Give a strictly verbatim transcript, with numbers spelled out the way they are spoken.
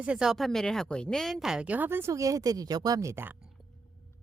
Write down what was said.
에서 판매를 하고 있는 다육이 화분 소개해드리려고 합니다.